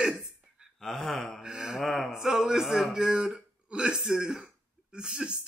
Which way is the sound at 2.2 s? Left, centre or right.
Centre.